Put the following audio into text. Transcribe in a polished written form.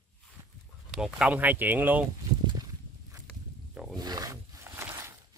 Một công hai chuyện luôn. Trời ơi.